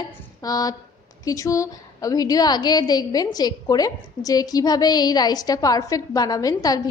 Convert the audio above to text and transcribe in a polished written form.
কিছু ভিডিও আগে দেখবেন চেক করে যে কিভাবে এই রাইসটা পারফেক্ট বানাবেন তার।